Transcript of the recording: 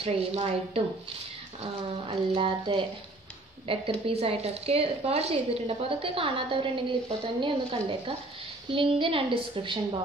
ഫ്രെയിമായിട്ടും അല്ലാതെ ഡെക്കർ പീസായിട്ടൊക്കെ ഒരുപാട് ചെയ്തിട്ടുണ്ട്. അപ്പോൾ അതൊക്കെ കാണാത്തവരുണ്ടെങ്കിൽ ഇപ്പോൾ തന്നെ ഒന്ന് കണ്ടേക്കാം. ലിങ്ക് ഞാൻ ഡിസ്ക്രിപ്ഷൻ